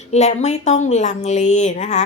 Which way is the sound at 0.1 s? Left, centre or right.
Left.